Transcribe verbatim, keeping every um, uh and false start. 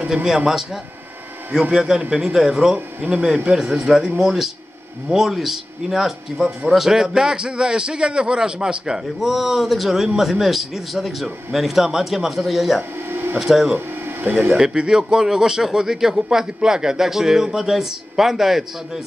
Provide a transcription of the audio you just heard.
Μία μάσκα η οποία κάνει πενήντα ευρώ, είναι με υπέρθετες, δηλαδή μόλις, μόλις είναι άσπρη, φοράς. Ρε εντάξει, εσύ γιατί δεν φοράς μάσκα; Εγώ δεν ξέρω, είμαι μαθημένος, συνήθισα, δεν ξέρω. Με ανοιχτά μάτια, με αυτά τα γυαλιά. Αυτά εδώ, τα γυαλιά. Επειδή ο κόσμος, εγώ σε έχω δει και έχω πάθει πλάκα, εντάξει. Εγώ δουλεύω πάντα έτσι. Πάντα έτσι. Πάντα έτσι.